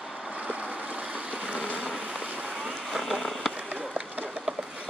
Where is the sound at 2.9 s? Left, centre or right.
Centre.